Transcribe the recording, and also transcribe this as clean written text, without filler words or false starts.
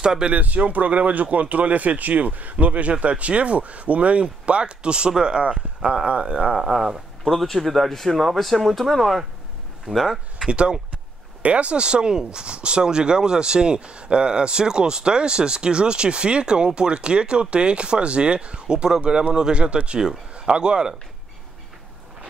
Estabelecer um programa de controle efetivo no vegetativo, o meu impacto sobre a produtividade final vai ser muito menor, né? Então, essas são, digamos assim, as circunstâncias que justificam o porquê que eu tenho que fazer o programa no vegetativo. Agora,